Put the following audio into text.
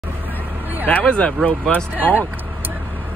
That was a robust honk.